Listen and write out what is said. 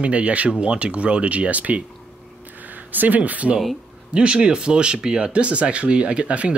That you actually want to grow the GSP. Same thing with flow. Usually the flow should be, this is actually, I think.